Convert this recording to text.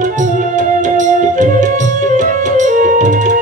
(no speech)